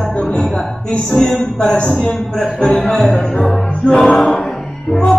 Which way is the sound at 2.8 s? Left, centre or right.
Centre.